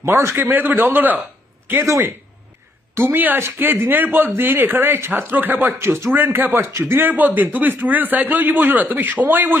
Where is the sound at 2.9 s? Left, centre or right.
Right.